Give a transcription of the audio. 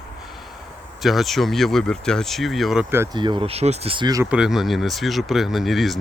Тягачом є вибір тягачів, Євро 5 і Євро 6, свіжо пригнані, не свіжо пригнані, різні.